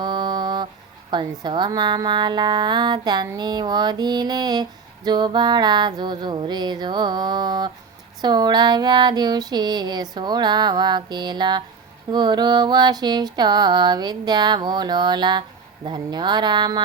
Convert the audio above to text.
कंस मामाला त्यांनी वधिले, जो बाळा जो जो रे जो. 16व्या दिवशी सोळावा केला, गुरु वशिष्ठ विद्या बोलला. धन्य रामा.